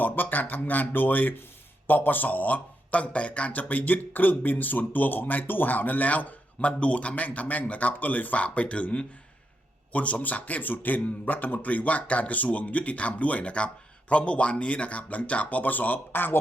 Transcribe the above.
อดว่าการทำงานโดยปปส ตั้งแต่การจะไปยึดเครื่องบินส่วนตัวของนายตู้ห่าวนั้นแล้ว มันดูทะแม่งทะแม่งนะครับ ก็เลยฝากไปถึง คุณสมศักดิ์เทพสุทินรัฐมนตรีว่าการกระทรวงยุติธรรมด้วยนะครับ เพราะเมื่อวานนี้นะครับหลังจากปปสอ้างว่า